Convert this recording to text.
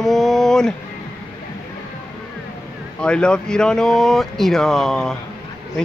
I love ایران و اینا.